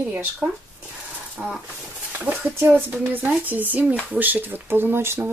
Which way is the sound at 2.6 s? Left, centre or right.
Right.